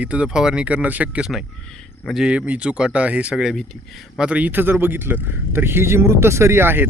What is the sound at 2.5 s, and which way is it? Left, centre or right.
Speech, centre.